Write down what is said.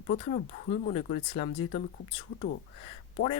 প্রথমে ভুল মনে করেছিলাম, যেহেতু আমি খুব ছোট। পরে।